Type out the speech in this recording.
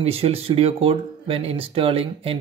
Visual Studio Code when installing.